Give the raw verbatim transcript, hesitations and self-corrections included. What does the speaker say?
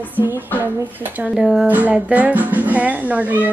See, let me switch on the leather hair, not real.